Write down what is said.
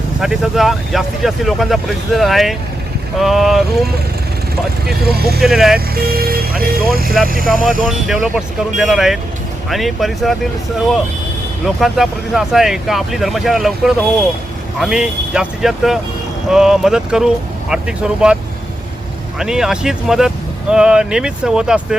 साठी सुद्धा जास्तीत जास्त लोकांचा प्रतिसाद आहे. Room 32 room book केलेले आहेत आणि दोन स्लॅबची कामं दोन डेव्हलपर्स करून देणार आहेत. आणि परिसरातील सर्व लोकांचा प्रतिसाद असा आहे का आपली धर्मशाळा लवकरच हो, आम्ही जास्तीत जास्त मदत करू आर्थिक स्वरूपात आणि अशीच मदत नेहमीच होत असते.